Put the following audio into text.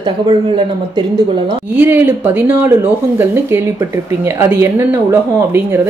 தகவல்களை நம்ம தெரிந்து கொள்ளலாம். ஈரேழு 14 லோகங்கள்னு கேள்விப்பட்டிருப்பீங்க. அது என்னென்ன உலகம் அப்படிங்கிறத